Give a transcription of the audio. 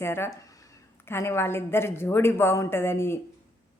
కానీ వాళ్ళిద్దరు జోడి బాగుంటుందని.